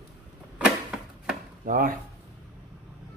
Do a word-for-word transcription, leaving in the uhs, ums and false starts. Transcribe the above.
Rồi.